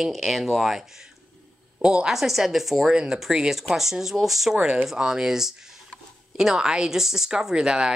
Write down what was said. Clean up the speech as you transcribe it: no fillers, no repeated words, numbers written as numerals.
And why? Well, as I said before in the previous questions, well, sort of, is, you know, I just discovered that